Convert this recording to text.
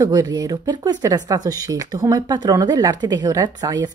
Guerriero, per questo era stato scelto come patrono dell'arte dei corazzai.